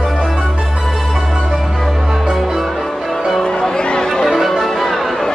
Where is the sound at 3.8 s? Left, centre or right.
Left.